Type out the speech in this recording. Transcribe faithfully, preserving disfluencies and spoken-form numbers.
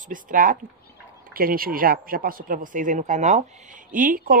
Substrato, que a gente já, já passou pra vocês aí no canal, e coloca.